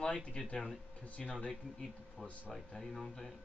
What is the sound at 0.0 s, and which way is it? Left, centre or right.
Speech, left.